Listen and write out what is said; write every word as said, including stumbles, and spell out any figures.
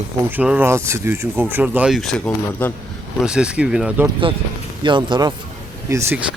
Komşuları rahatsız ediyor çünkü komşular daha yüksek onlardan. Burası eski bir bina, dört kat. Yan taraf yedi sekiz kat.